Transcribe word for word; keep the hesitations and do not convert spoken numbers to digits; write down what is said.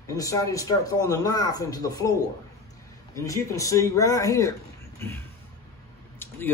And decided to start throwing the knife into the floor. And as you can see right here, the